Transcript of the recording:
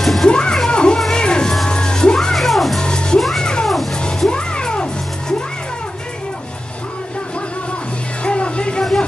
¡Fuego, juveniles! ¡Fuego! ¡Fuego! ¡Fuego! ¡Fuego, los niños! ¡Anda, palabra! Que los niños Dios.